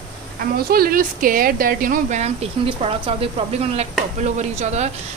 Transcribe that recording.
I'm also a little scared that, you know, when I'm taking these products out, they're probably gonna like topple over each other.